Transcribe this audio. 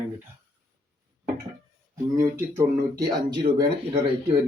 കേട്ടോ. 595 രൂപയാണ് ഇതിന്റെ റേറ്റ് വരുന്നത്.